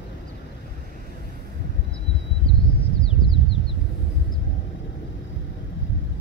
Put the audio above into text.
(no speech)